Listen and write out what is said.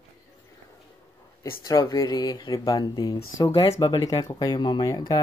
Strawberry rebonding. So guys, babalikan ko kayo mamaya, guys.